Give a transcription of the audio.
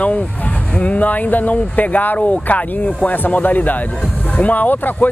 Ainda não pegaram o carinho com essa modalidade. Uma outra coisa